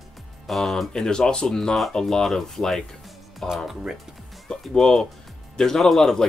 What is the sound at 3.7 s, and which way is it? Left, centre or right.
Speech, centre.